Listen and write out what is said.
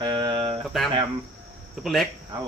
สแตม ซุปเปอร์เล็ก ครับ